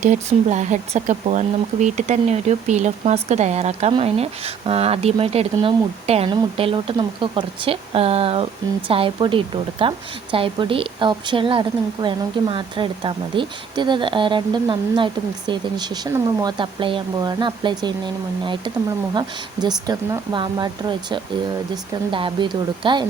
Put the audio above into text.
ഹെഡ്സും black ഹെഡ്സൊക്കെ പോകാൻ നമുക്ക് വീട്ടിൽ തന്നെ ഒരു peel off mask തയ്യാറാക്കാം. അതിന് ആദ്യമായിട്ട് എടുക്കുന്നത് മുട്ടയാണ്. മുട്ടയിലോട്ട് നമുക്ക് കുറച്ച് ചായപ്പൊടി ഇട്ട് കൊടുക്കാം. ചായപ്പൊടി ഓപ്ഷണലാണ്, നിങ്ങൾക്ക് വേണമെങ്കിൽ മാത്രം എടുത്താൽ മതി. ഇത് രണ്ടും നന്നായിട്ട് മിക്സ് ചെയ്തതിന് ശേഷം നമ്മൾ മുഖത്ത് അപ്ലൈ ചെയ്യാൻ പോവുകയാണ്. അപ്ലൈ ചെയ്യുന്നതിന് മുന്നായിട്ട് നമ്മൾ മുഖം ജസ്റ്റ് ഒന്ന് വാം വാട്ടർ വെച്ച് ജസ്റ്റ് ഒന്ന് ഡാബ് ചെയ്ത് കൊടുക്കുക.